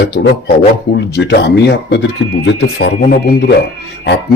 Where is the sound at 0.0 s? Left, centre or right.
Left.